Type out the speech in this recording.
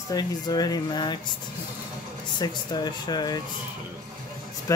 He's already maxed. 6-star shards.